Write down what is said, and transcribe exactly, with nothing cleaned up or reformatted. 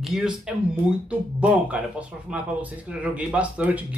Gears é muito bom, cara. Eu posso afirmar pra vocês que eu já joguei bastante.